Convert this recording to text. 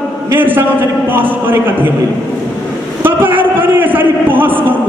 मेयरसँग चाहिँ बहस गरेका थिएँ मैले। तपाईँहरू पनि यसरी बहस गर्नु।